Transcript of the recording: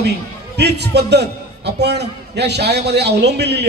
तीच पद्धत आपण या शाळेमध्ये अवलंबिलेली.